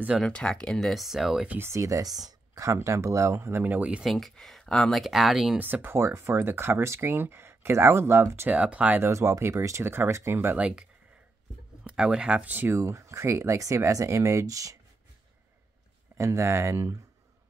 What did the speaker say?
Zone of Tech in this, so if you see this, comment down below and let me know what you think. Like adding support for the cover screen, because I would love to apply those wallpapers to the cover screen, but like I would have to create, like save it as an image and then